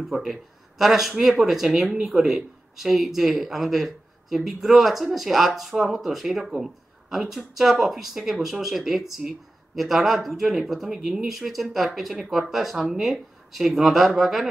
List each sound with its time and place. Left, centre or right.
0.0 s speech: centre